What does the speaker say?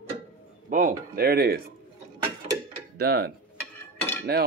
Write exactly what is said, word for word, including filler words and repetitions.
Boom, there it is. Done. Now